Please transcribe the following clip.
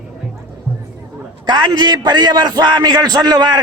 காஞ்சி பெரியவர் சுவாமிகள் சொல்லுவார்.